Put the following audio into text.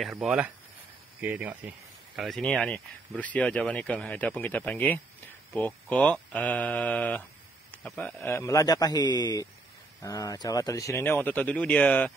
Herba lah. Okey, tengok sini. Kalau sini ni Brucea javanicum ataupun kita panggil pokok melada pahit. Cara tradisional ni orang tua dulu dia.